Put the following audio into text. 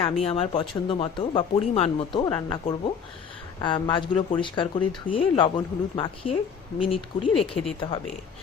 আমি আমার পছন্দ মতো বা পরিমাণ মতো রান্না করব। মাছগুলো পরিষ্কার করে ধুয়ে লবণ হলুদ মাখিয়ে মিনিট 20 রেখে দিতে হবে।